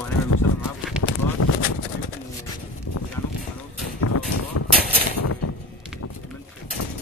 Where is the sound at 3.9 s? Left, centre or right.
Left.